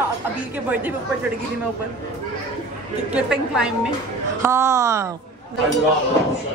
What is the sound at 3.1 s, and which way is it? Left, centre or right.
A man's voice, centre.